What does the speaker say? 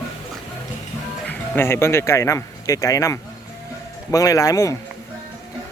นี่ให้เบิ่งไกลๆนำไกลๆนำ เบิ่งหลายๆมุม